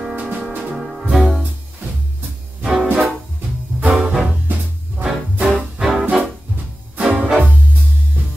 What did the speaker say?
(no speech)